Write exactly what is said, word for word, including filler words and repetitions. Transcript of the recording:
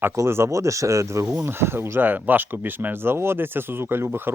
А коли заводиш, е, двигун вже важко більш-менш заводиться. Сузука любить.